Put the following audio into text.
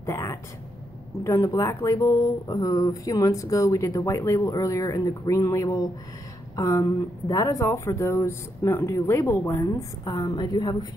That. We've done the black label a few months ago. We did the white label earlier and the green label. That is all for those Mountain Dew label ones. I do have a few.